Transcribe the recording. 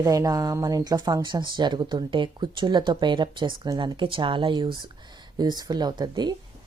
ఏదైనా మన ఇంట్లో ఫంక్షన్స్ జరుగుతుంటే కుచ్చుళ్ళతో పేరప్ చేసుకునే దానికి చాలా యూస్ఫుల్ అవుతుంది.